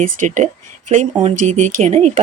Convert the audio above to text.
Paste ഇട്ട് flame on ചെയ്തിരിക്കുകയാണ്. ഇപ്പം.